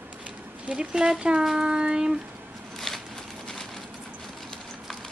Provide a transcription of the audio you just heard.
Kitty playtime.